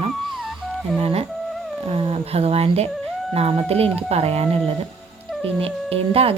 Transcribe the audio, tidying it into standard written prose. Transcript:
എന്നാണ് ഭഗവാന്റെ നാമത്തിൽ എനിക്ക് പറയാനുള്ളത്. പിന്നെ എന്താ.